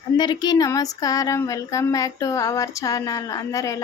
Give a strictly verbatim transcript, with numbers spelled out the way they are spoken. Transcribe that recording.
అందరికీ నమస్కారం. Welcome back to our channel. అందరు ఎలా?